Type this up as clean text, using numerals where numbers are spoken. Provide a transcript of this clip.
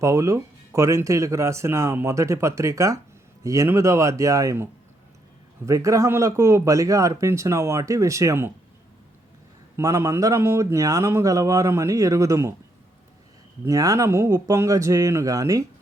పౌలు కొరింథీయులకు రాసిన మొదటి పత్రిక 8వ అధ్యాయము. విగ్రహములకు బలిగా అర్పించిన వాటి విషయము. మనమందరము జ్ఞానము గలవారమని ఎరుగుదుము. జ్ఞానము ఉప్పొంగజేయును గాని.